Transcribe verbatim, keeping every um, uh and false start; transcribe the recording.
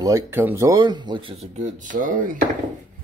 Light comes on, which is a good sign.